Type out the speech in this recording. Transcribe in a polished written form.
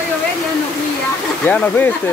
Llover, ya no fui ya. ¿Ya no fuiste?